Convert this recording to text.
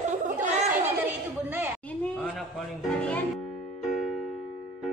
Itu kayaknya dari itu Bunda ya. Ini Anak paling kalian.